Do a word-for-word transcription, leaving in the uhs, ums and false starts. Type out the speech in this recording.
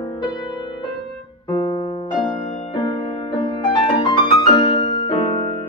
(no speech)